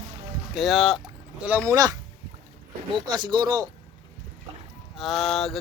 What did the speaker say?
Kaya ito lang muna. Bukas siguro.